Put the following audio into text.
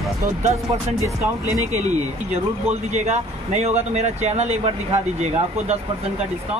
तो 10% डिस्काउंट लेने के लिए ज़रूर बोल दीजिएगा, नहीं होगा तो मेरा चैनल एक बार दिखा दीजिएगा, आपको 10% का डिस्काउंट।